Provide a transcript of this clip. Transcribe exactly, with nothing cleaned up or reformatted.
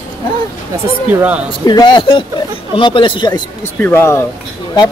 Ah, Nasa spiral. Spiral. O nga pala siya, spiral.